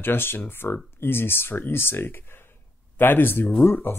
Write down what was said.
Digestion for ease sake. That is the root of